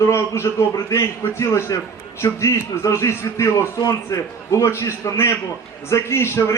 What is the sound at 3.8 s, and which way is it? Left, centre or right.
A man's voice, left.